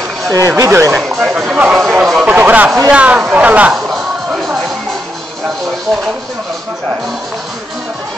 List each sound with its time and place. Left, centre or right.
0.3 s speech: right
0.9 s speech: centre
2.2 s speech: right